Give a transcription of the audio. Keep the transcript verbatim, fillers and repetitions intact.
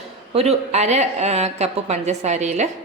ഒരു അര കപ്പ് പഞ്ചസാരയിൽ.